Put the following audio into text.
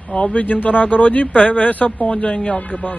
आप भी चिंता ना करो जी, पैसे वैसे सब पहुंच जाएंगे आपके पास।